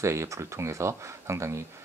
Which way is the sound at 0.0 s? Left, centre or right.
Right.